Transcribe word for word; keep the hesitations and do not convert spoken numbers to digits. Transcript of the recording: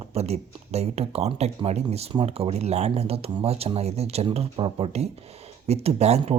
ಪ್ರದೀಪ್. ದಯವಿಟ್ಟು ಕಾಂಟ್ಯಾಕ್ಟ್ ಮಾಡಿ, ಮಿಸ್ ಮಾಡ್ಕೋಬೇಡಿ. ಲ್ಯಾಂಡ್ ಅಂತ ತುಂಬ ಚೆನ್ನಾಗಿದೆ. General property with bank loan.